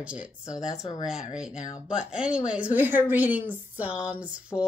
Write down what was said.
it. So that's where we're at right now. But anyways, we are reading Psalms 4.